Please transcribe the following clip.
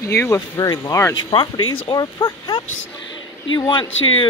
You with very large properties, or perhaps you want to